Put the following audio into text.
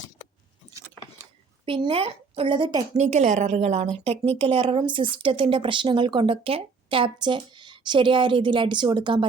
പിന്നെ ഉള്ളത് technical എററുകളാണ്. Technical എററും സിസ്റ്റത്തിന്റെ പ്രശ്നങ്ങൾ കൊണ്ടൊക്കെ ക്യാപ്ച ശരിയായ രീതിയിൽ അടിച്ചു കൊടുക്കാൻ.